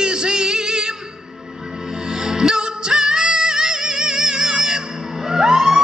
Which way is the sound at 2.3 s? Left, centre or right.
Right.